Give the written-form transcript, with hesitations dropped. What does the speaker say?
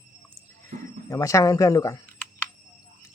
เดี๋ยวมาชั่งให้เพื่อนดูก่อน